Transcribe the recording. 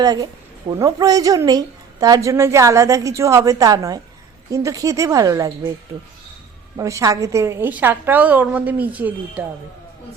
লাগে। কোনো প্রয়োজন নেই তার জন্য যে আলাদা কিছু হবে তা নয়, কিন্তু খেতে ভালো লাগবে একটু। মানে শাকেতে এই শাকটাও ওর মধ্যে মিশিয়ে দিতে হবে।